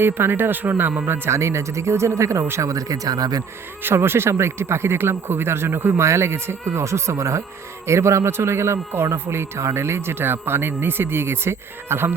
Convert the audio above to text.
এই প্রাণীটার আসলে নাম আমরা জানি না, যদি কেউ জেনে থাকেন অবশ্যই আমাদেরকে জানাবেন। সর্বশেষ আমরা একটি পাখি দেখলাম, খুবই তার জন্য খুবই মায়া লেগেছে, খুবই অসুস্থ মনে হয়। এরপর আমরা চলে গেলাম কর্ণফুলী টানেলে, যেটা পানির নিচে দিয়ে গেছে। আলহামদুলিল্লাহ।